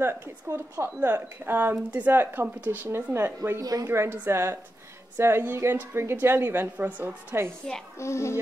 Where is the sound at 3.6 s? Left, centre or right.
Right.